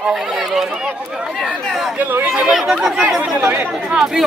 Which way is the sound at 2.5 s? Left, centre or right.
Centre.